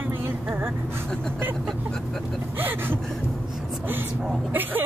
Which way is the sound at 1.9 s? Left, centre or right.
Centre.